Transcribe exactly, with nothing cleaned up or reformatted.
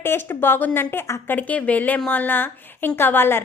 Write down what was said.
Taste బాగుందంటే అక్కడికే వెళ్ళే మొన్న ఇంకా వాళ్ళ.